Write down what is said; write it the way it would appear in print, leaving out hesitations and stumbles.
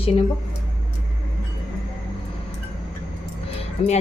নেব। আমি।